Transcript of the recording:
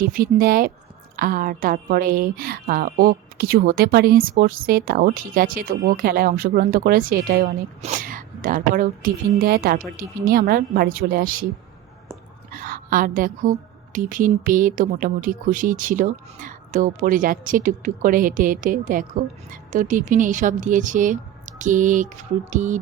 Tiffin দেয়। আর তারপরে ও কিছু হতে পারেনি স্পোর্টসে, তাও ঠিক আছে, তবুও খেলায় অংশগ্রহণ তো করেছে, এটাই অনেক। তারপরে ও টিফিন দেয়, তারপর টিফিন নিয়ে আমরা বাড়ি চলে আসি। আর দেখো টিফিন পেয়ে তো মোটামুটি খুশিই ছিল, তো পড়ে যাচ্ছে টুকটুক করে হেঁটে হেঁটে। দেখো তো টিফিনে এইসব দিয়েছে, কেক, ফ্রুটি।